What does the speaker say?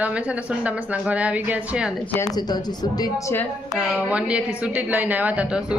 અમે છે ને સુનતા માસના ઘરે આવી ગયા છે અને જ્યાંસી તો હજી સૂતી જ છે. વન ડેથી સૂતી જ લઈને આવ્યા હતા તો.